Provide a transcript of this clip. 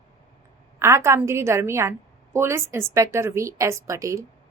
આ કામગીરી દરમિયાન police inspector VS. Patel.